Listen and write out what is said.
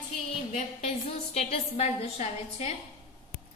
છે એ web પેજનું status bar દર્શાવે છે.